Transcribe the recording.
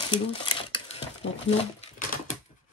Kilos. Donc non.